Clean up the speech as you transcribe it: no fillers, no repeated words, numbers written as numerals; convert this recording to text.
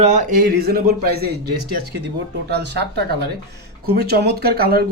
এই রিজনেবল প্রাইসে এই ড্রেসটি আজকে দিব টোটাল 7টা কালারে। খুবই চমৎকার কালার।